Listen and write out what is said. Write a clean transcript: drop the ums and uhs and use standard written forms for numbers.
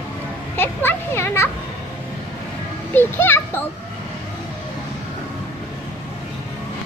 Pick one hand up. Be careful.